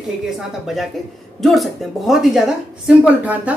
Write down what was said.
ठेके के साथ आप बजा के जोड़ सकते हैं। बहुत ही ज्यादा सिंपल उठान था।